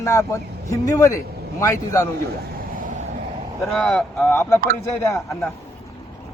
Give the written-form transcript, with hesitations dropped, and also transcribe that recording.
आपण हिंदीमध्ये माहिती जाणून घेऊया. तर आपला परिचय द्या अण्णा.